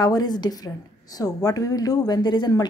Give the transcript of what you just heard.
Power is different. So what we will do when there is a